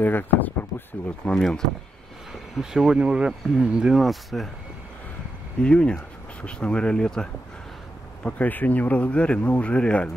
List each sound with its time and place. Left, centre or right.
0.0 s speech: left
1.3 s speech: centre
2.5 s speech: centre
5.6 s speech: centre